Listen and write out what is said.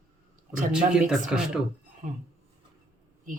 ರುಚಿಗೆ ತಕ್ಕಷ್ಟು. ಹ್ಞೂ. ಈಗ.